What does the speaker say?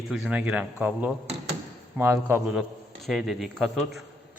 Ucuna giren kablo. Mavi kabloda K dediği katot.